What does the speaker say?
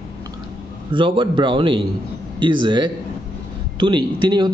Robert Browning is a, তিনি।